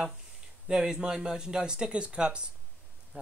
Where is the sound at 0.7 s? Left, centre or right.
Centre.